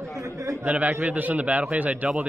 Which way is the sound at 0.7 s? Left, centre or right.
Right.